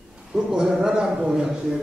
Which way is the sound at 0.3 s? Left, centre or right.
Centre.